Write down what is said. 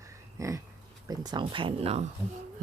นะเป็น2แผ่นเนาะ